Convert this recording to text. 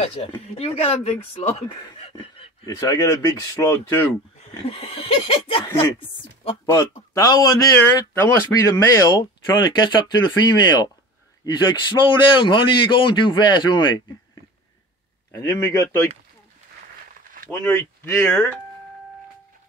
You got a big slug. Yes, I got a big slug too. But that one there, that must be the male trying to catch up to the female. He's like, slow down, honey, you're going too fast for me. And then we got like one right there.